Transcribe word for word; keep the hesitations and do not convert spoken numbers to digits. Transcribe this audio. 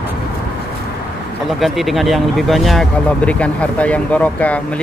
Allah ganti dengan yang lebih banyak, Allah berikan harta yang barokah.